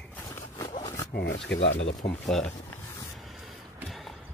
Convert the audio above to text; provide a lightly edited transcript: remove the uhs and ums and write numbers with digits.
Alright, let's give that another pump there.